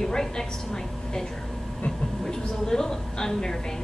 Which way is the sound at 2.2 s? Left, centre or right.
Centre.